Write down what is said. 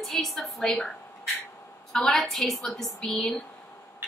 Taste the flavor. I want to taste what this bean.